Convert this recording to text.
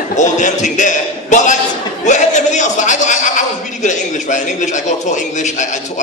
All damn thing there. But like, we're ahead in everything else. Like, I was really good at English, right? In English, I got taught English. I